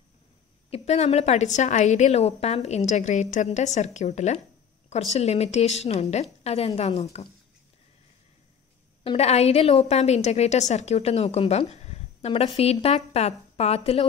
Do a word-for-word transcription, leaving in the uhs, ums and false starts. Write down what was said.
ഇപ്പം നമ്മൾ പഠിച്ച ഐഡിയൽ ഓപ്പാമ്പ് ഇൻറ്റഗ്രേറ്ററിന്റെ സർക്യൂട്ടിൽ കുറച്ച് ലിമിറ്റേഷൻ ഉണ്ട്. അതെന്താണെന്ന് നോക്കാം. നമ്മുടെ ideal op-amp integrator circuit നോക്കുമ്പം നമ്മുടെ ഫീഡ്ബാക്ക് പാത്തിൽ.